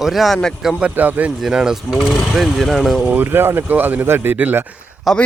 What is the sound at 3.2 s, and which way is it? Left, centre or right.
Speech, right.